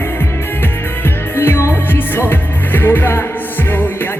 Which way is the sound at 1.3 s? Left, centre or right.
Left.